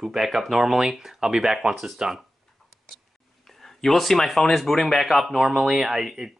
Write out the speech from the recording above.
Boot back up normally. I'll be back once it's done. You will see my phone is booting back up normally. It